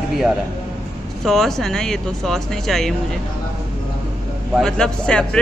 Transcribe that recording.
भी आ रहा है। सॉस है ना ये, तो सॉस नहीं चाहिए मुझे, मतलब सेपरेट।